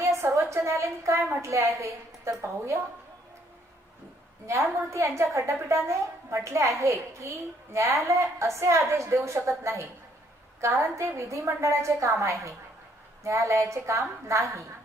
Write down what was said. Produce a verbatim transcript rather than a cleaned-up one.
सर्वोच्च न्यायालयाने काय म्हटले आहे तर पाहूया. न्यायमूर्ती यांच्या खंडपीठाने म्हटले आहे की न्यायालय असे आदेश देऊ शकत नाही, कारण ते विधिमंडळाचे काम आहे, न्यायालयाचे काम नाही.